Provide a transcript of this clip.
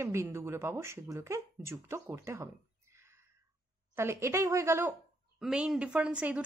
বিন্দুগুলো পাবো সেগুলোকে যুক্ত করতে হবে। তাহলে এটাই হয়ে গেল মেইন ডিফারেন্স এই দুটো।